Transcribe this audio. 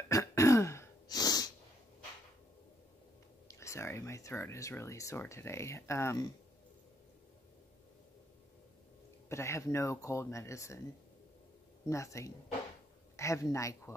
Sorry, my throat is really sore today. But I have no cold medicine. Nothing. I have NyQuil.